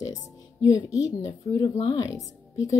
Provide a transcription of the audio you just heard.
You have eaten the fruit of lies, because